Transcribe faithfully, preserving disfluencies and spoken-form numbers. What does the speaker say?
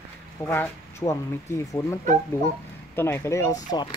เพราะว่าช่วงเมื่อกี้ฝนมันตกดูตาหน่อยก็เลยเอาสอด